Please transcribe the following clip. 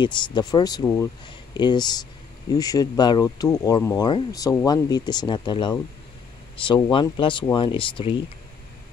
The first rule is you should borrow 2 or more. So 1 bit is not allowed. So 1 plus 1 is 3.